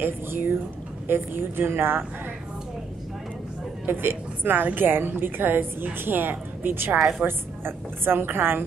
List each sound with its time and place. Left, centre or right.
0.0 s a woman's voice: right
3.8 s a woman's voice: right
7.0 s a woman's voice: centre
7.2 s a woman's voice: right